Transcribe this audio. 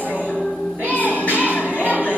They